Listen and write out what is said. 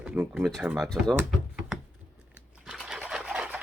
눈금에 잘 맞춰서.